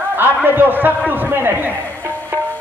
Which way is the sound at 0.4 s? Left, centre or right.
Right.